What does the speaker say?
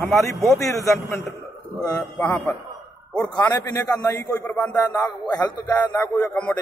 हमारी बहुत ही रिजेंटमेंट वहाँ पर, और खाने पीने का नहीं कोई प्रबंध है, ना हेल्थ का है, ना कोई अकोमोडेशन।